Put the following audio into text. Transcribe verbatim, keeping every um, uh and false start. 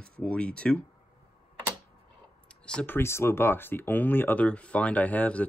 forty-two. This is a pretty slow box. The only other find I have is a